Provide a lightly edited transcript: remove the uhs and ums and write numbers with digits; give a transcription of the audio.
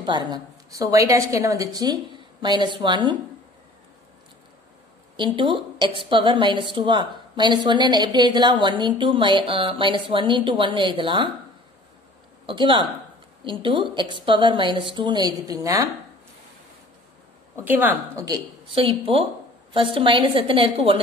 பாருங்க. So Y டேஷ்க்கு என்ன வந்துச்சு? Minus one into x power minus டூவா? மைனஸ் ஒன் என்ன எப்படி எழுதலாம்? One into minus one into one எழுதலாம். ஓகேவா? Into X power minus டூன்னு எழுதிப்பீங்க. ஓகேவா? ஓகே. ஸோ இப்போ ஃபர்ஸ்ட் மைனஸ் எத்தனை இருக்கு? ஒன்று.